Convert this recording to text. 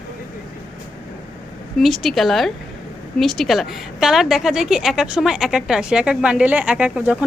মিষ্টি কালার, মিষ্টি colour. Colour দেখা যায় কি এক এক সময় এক একটা আসে, এক এক বান্ডেলে এক এক যখন।